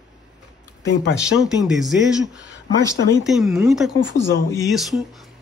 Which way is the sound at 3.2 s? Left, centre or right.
Centre.